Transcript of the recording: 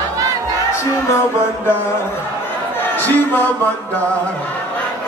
Chimamanda, Chimamanda.